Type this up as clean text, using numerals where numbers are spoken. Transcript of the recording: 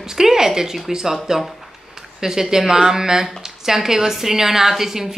Scriveteci qui sotto se siete mamme, se anche i vostri neonati si